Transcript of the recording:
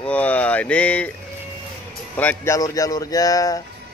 Wah, ini trek jalur-jalurnya.